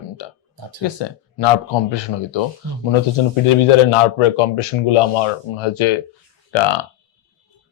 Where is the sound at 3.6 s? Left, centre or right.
Left.